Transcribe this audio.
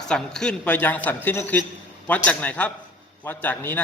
สันขึ้นไปยังสันขึ้นก็คือวัดจากไหนครับ วัดจากนี้นะ